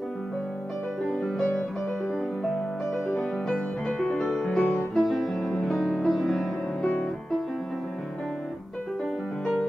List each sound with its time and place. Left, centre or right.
1.2 s music: centre
4.1 s music: centre
6.8 s music: centre